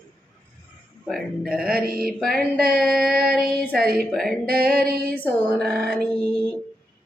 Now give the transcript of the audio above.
पंढरी पंढरी सारी पंढरी सोनानी.